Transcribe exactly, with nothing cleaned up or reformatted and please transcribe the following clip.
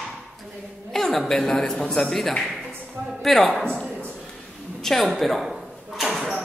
È una bella responsabilità, però c'è un però.